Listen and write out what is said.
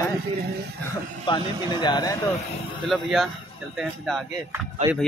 पानी पीने जा रहे हैं। तो चलो भैया चलते हैं सीधा आगे। और ये भैया।